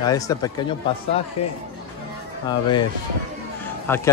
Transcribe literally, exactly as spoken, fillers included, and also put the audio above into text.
A este pequeño pasaje. A ver, aquí.